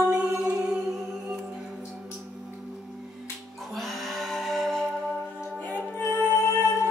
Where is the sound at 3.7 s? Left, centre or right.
Centre.